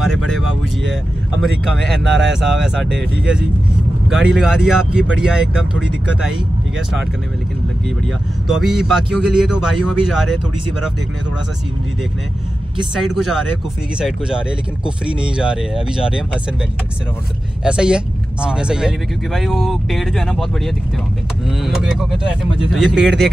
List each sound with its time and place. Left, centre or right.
0.0 s speech: centre
2.0 s speech: right
2.4 s speech: centre
8.5 s speech: centre
13.0 s speech: centre
17.6 s speech: centre